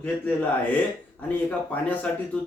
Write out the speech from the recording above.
घेतलेला आहे आणि एका पाण्यासाठी तू.